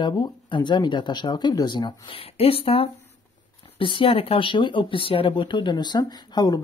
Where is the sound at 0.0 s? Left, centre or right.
Left.